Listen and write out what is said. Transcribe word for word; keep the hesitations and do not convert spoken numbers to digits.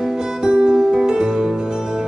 (no speech)